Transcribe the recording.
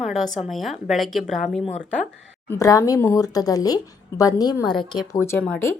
ಮಾಡೋ ಸಮಯ ಬೆಳಗ್ಗೆ ಬ್ರಾಹ್ಮಿ ಮುಹೂರ್ತ. ಬ್ರಾಹ್ಮಿ ಮುಹೂರ್ತದಲ್ಲಿ ಬನ್ನಿ ಮರಕ್ಕೆ ಪೂಜೆ ಮಾಡಿ.